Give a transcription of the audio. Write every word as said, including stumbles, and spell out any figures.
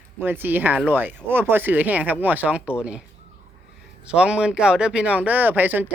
หมื่นสี่ห้าร้อยโอ้ยพอซื้อแห้งครับงัวสองตัวนี่ สองหมื่นเก้าเด้อพี่น้องเด้อใครสนใจ